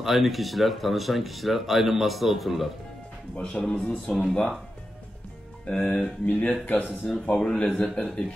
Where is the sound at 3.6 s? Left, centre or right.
Left.